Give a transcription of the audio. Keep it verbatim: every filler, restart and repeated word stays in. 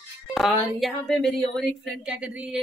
और यहाँ पे मेरी और एक फ्रेंड क्या कर रही है।